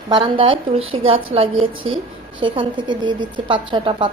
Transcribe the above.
বারান্দায় তুলসী গাছ লাগিয়েছি, সেখান থেকে দিয়ে দিচ্ছি 5-6টা পাতা।